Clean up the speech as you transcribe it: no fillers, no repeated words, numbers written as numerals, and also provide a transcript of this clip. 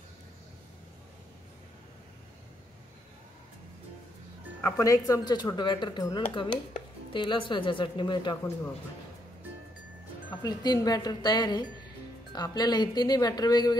आपण एक चमचा छोटं बॅटर ठेवलं ना कमी, ते लसणाच्या चटणीमध्ये टाकून घेऊ आपण. आपले 3 बॅटर तयार आहे. आपल्याला हे तिन्ही बॅटर वेगवेगळे.